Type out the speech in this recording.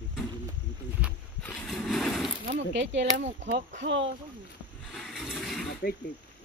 Nó một cái chơi là một khó khó. Cái.